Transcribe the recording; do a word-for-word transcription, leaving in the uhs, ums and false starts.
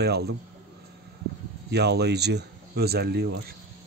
Aldım. Yağlayıcı özelliği var.